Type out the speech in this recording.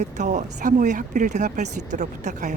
더 사모의 학비를 대납할 수 있도록 부탁하여.